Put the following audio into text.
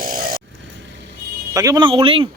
Lagyan mo ng uling.